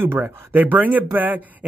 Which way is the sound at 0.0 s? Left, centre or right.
Right.